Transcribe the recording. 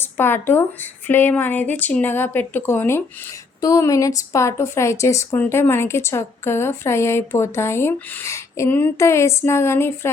పాటు ఫ్లేమ్ అనేది చిన్నగా పెట్టుకొని 2 మినిట్స్ పాటు ఫ్రై చేసుకుంటే మనకి చక్కగా ఫ్రై అయిపోతాయి. ఎంత వేసినా కానీ ఫ్రై.